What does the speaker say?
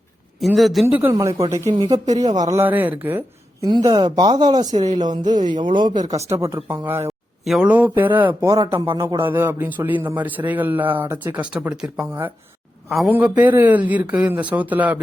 இந்த திண்டுக்கல் மலைக்கோட்டைக்கு மிகப்பெரிய வரலாறே இருக்கு. இந்த பாதாள சிறையில வந்து எவ்வளோ பேர் கஷ்டப்பட்டிருப்பாங்க, எவ்வளோ பேரை போராட்டம் பண்ணக்கூடாது அப்படின்னு சொல்லி இந்த மாதிரி சிறைகளில் அடைச்சி கஷ்டப்படுத்தியிருப்பாங்க. அவங்க பேர் எழுதியிருக்கு இந்த சவுத்துல.